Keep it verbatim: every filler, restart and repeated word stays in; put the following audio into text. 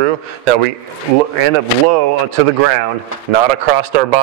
That we end up low onto the ground, not across our body.